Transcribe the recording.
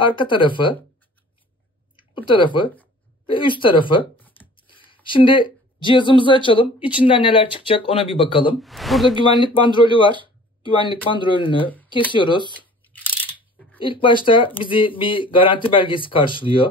Arka tarafı, bu tarafı ve üst tarafı. Şimdi cihazımızı açalım. İçinden neler çıkacak ona bir bakalım. Burada güvenlik bandrolü var. Güvenlik bandrolünü kesiyoruz. İlk başta bizi bir garanti belgesi karşılıyor.